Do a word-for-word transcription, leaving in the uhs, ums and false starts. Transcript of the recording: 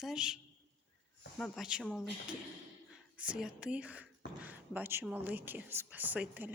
Теж ми бачимо лики святих, бачимо лики Спасителя.